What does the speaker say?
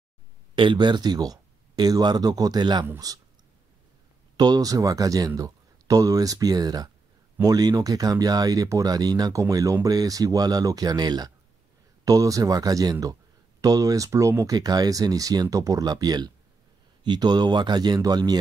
El vértigo, Eduardo Cote Lamus. Todo se va cayendo, todo es piedra, molino que cambia aire por harina como el hombre es igual a lo que anhela. Todo se va cayendo, todo es plomo que cae ceniciento por la piel, y todo va cayendo al miedo.